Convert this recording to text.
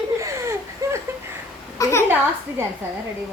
ഇത് last chance ആണ്. Ready.